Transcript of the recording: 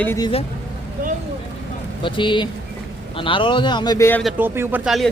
લીધી છે. પછી આ નારોળો છે. અમે બે આવી રીતે ટોપી ઉપર ચાલીએ.